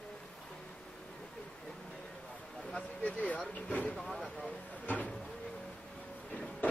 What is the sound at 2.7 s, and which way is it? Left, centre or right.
Speech, left.